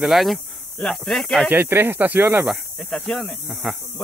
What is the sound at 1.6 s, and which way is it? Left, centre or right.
Speech, right.